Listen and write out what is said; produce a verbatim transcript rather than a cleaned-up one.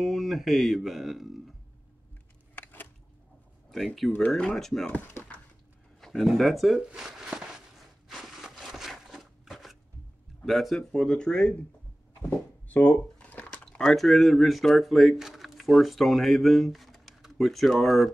Stonehaven. Thank you very much, Mel. And that's it. That's it for the trade. So I traded Rich Dark Flake for Stonehaven, which are